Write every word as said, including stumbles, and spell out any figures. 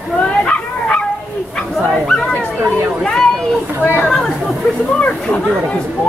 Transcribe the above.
Good girlie. It takes thirty hours to fill. Yay! Come on, let's go through some more. You do want a piece of